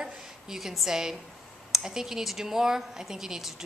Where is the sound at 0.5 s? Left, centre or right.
Centre.